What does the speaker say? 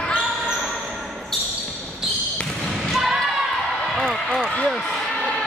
Up, up, yes.